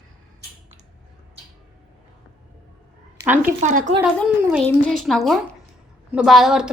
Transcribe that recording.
ఆయనకి ఫరక్ పడదు. నువ్వు ఏం చేసినావో నువ్వు బాధపడుతున్నావు.